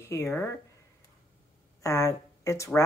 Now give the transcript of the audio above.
Here that it's